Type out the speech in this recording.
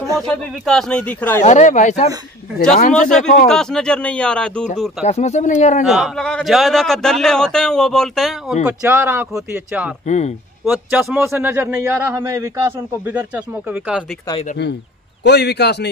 चश्मों से भी विकास नहीं दिख रहा है। अरे भाई साहब, चश्मों से भी विकास नजर नहीं आ रहा है दूर दूर तक। चश्मे से भी नहीं आ रहा है। ज्यादा का दल्ले होते हैं वो बोलते हैं उनको चार आंख होती है, चार। वो चश्मों से नजर नहीं आ रहा हमें विकास, उनको बिगर चश्मों के विकास दिखता है इधर। कोई विकास नहीं।